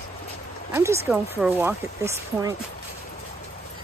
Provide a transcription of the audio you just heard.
I'm just going for a walk at this point.